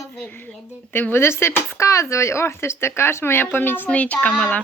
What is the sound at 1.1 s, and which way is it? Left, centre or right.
Speech, left.